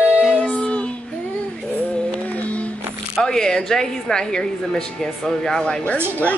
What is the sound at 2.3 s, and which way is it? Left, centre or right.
Music, left.